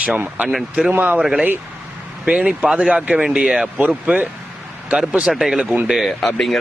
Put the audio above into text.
அண்ணன் திருமா அவர்களை பேணி பாதுகாக்க வேண்டிய பொறுப்பு கருப்பு சட்டைகளுக்கு உண்டு அப்படிங்கிற.